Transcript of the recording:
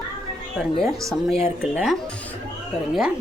பாருங்கள், செம்மையாக இருக்குல்ல? பாருங்கள்.